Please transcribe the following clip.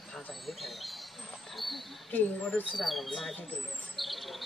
他在一天了，给我都吃到了，哪就给。